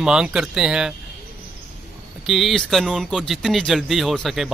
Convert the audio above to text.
मांग करते हैं कि इस कानून को जितनी जल्दी हो सके।